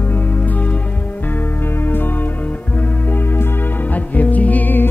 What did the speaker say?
I'd give to you.